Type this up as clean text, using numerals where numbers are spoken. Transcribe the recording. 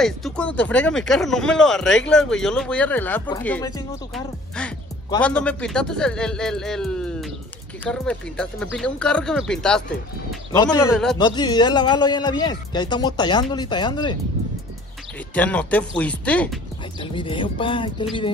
Tú cuando te frega mi carro no me lo arreglas, güey. Yo lo voy a arreglar porque... ¿Cuándo me chingó tu carro? Cuando me pintaste el... ¿Qué carro me pintaste? Me pinté un carro que me pintaste. No me lo arreglaste. No te olvides lavarlo ahí en la 10, que ahí estamos tallándole y tallándole. Cristian, ¿no te fuiste? Ahí está el video, pa, ahí está el video.